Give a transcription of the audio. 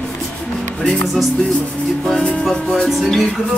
Время застыло, и память под пальцами.